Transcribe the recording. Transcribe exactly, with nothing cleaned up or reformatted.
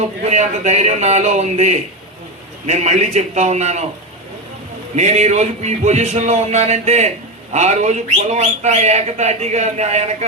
ఒప్పుకునేంత ధైర్యం నాలో ఉంది. నేను మళ్ళీ చెప్తా ఉన్నాను, నేను ఈ రోజు ఈ పొజిషన్లో ఉన్నానంటే ఆ రోజు కులం అంతా ఏకతాటిగా నా వెనక.